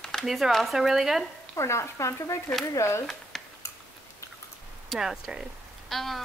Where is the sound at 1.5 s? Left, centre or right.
Left.